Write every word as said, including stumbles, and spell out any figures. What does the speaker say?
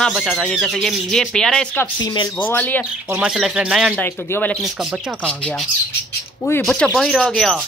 बचा था ये, जैसे ये ये पेयर है इसका, फीमेल वो वाली है और माशाल्लाह इसने नया अंडा एक तो दिया हुआ है, लेकिन इसका बच्चा कहाँ गया? वही बच्चा बाहर आ गया।